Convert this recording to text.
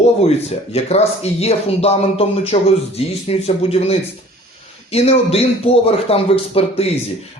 Якраз і є фундаментом, на чого здійснюється будівництво. І не один поверх там в експертизі.